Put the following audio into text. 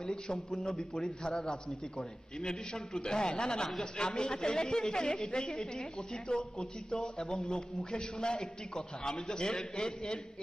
লীগ সম্পূর্ণ বিপরীত ধারার রাজনীতি করে। In addition to that, হ্যাঁ, না না না, আমি এটি কথিত এবং লোক মুখে শোনা একটি কথা। আমি জাস্ট এর।